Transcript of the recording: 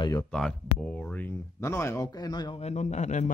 Jotain. Boring. No okei, no joo, en oo nähnyt, en mä.